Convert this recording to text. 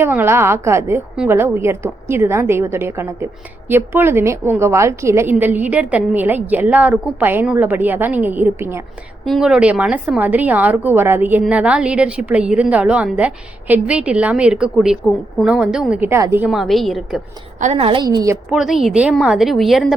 ஆக்காது, உங்களை உயர்த்தும். இதுதான் தெய்வத்துடைய கணக்கு. எப்பொழுதுமே உங்கள் வாழ்க்கையில் இந்த லீடர் தன்மையில் எல்லாருக்கும் பயனுள்ளபடியாக தான் நீங்கள் இருப்பீங்க. உங்களுடைய மனசு மாதிரி யாருக்கும் வராது. என்னதான் லீடர்ஷிப்பில் இருந்தாலும் அந்த ஹெட்வெயிட் இல்லாமல் இருக்கக்கூடிய குணம் வந்து உங்ககிட்ட அதிகமாகவே இருக்குது. அதனால் இனி எப்பொழுதும் இதே மாதிரி உயர்ந்த.